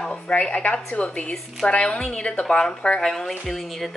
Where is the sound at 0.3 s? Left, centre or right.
Left.